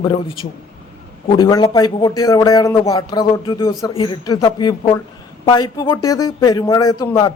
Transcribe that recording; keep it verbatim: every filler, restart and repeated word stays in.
ഉപരോധിച്ചു. കുടിവെള്ള പൈപ്പ് പൊട്ടിയത് എവിടെയാണെന്ന് വാട്ടർ അതോറിറ്റി ഉദ്യോഗസ്ഥർ ഇരുട്ടിൽ തപ്പിയപ്പോൾ പൈപ്പ് പൊട്ടിയത് പെരുമഴയത്തും.